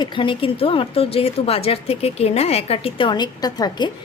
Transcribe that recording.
এখানে কিন্তু আমার তো যেহেতু বাজার থেকে কেনা, এক আটিতে অনেকটা থাকে।